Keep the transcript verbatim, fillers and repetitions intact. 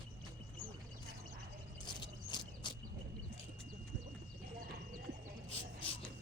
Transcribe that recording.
(no speech)